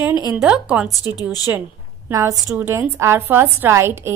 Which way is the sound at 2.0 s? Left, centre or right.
Centre.